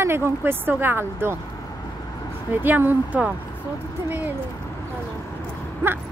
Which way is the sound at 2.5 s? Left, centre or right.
Right.